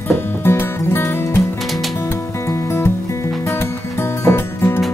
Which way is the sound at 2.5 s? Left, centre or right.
Left.